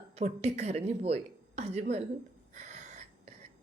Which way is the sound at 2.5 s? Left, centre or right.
Right.